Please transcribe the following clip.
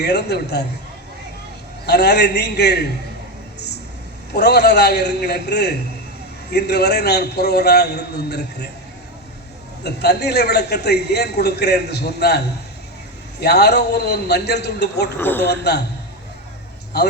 இறந்து விட்டார்கள். அதனாலே நீங்கள் புரவலராக இருங்கள் என்று இன்று வரை நான் புரவலராக இருந்து வந்திருக்கிறேன். இந்த தன்னிலை விளக்கத்தை ஏன் கொடுக்கிறேன் என்று சொன்னால், யாரோ ஒருவன் மஞ்சள் துண்டு போட்டுக்கொண்டு வந்தான். அவன்.